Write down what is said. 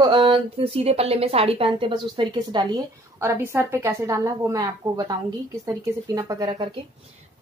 सीधे पल्ले में साड़ी पहनते बस उस तरीके से डालिए। और अभी सर पे कैसे डालना है वो मैं आपको बताऊंगी, किस तरीके से पिनअप वगैरह करके।